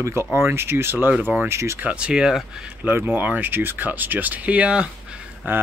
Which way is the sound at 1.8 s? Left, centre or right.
Centre.